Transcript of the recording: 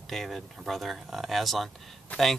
David, her brother, Aslan. Thank.